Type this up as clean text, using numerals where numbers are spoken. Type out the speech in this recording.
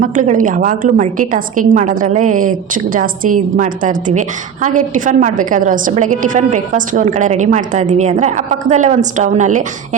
ಮಕ್ಳುಗಳು ಯಾವಾಗಲೂ multi tasking ಮಾಡೋದ್ರಲ್ಲೇ ಹೆಚ್ಚು ಜಾಸ್ತಿ ಇದು ಮಾಡ್ತಾ ಇರ್ತೀವಿ. ಹಾಗೆ ಟಿಫನ್ ಮಾಡಬೇಕಾದ್ರೂ ಅಷ್ಟೇ, ಬೆಳಗ್ಗೆ ಟಿಫನ್ ಬ್ರೇಕ್ಫಾಸ್ಟ್ಗೆ ಒಂದು ಕಡೆ ರೆಡಿ ಮಾಡ್ತಾ ಇದ್ದೀವಿ ಅಂದರೆ ಆ ಪಕ್ಕದಲ್ಲೇ ಒಂದು ಸ್ಟವ್ನಲ್ಲಿ.